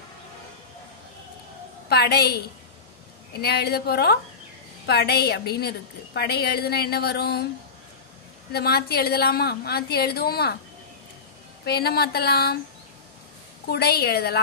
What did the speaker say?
படை. என்ன எழுத போறோம்? படை அப்படின்னு இருக்கு. படை எழுதுனா என்ன வரும்? இதை மாத்தி எழுதலாமா? மாத்தி எழுதுவோமா? இப்ப என்ன மாத்தலாம்? குடை எழுதலாம்.